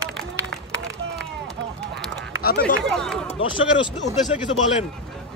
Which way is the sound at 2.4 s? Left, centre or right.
Left.